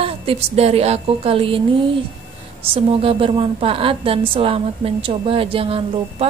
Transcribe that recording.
Tips dari aku kali ini, semoga bermanfaat dan selamat mencoba. Jangan lupa.